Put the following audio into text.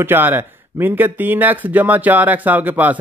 4 है, मीन के 3x जमा 4x आपके पास।